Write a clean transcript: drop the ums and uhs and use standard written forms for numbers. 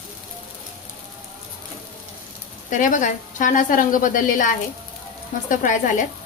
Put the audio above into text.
तर हे बघा, छान असा रंग बदललेला आहे, मस्त फ्राय झाल्यात.